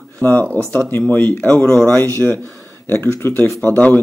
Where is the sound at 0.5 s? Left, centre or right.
Right.